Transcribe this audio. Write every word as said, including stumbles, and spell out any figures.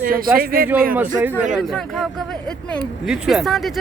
Gazeteci olmasaydınız herhalde. Lütfen, lütfen kavga etmeyin. Lütfen. Biz sadece